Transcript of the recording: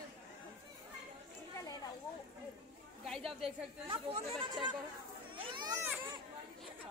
Guys आप देख सकते हो अपने बच्चे को।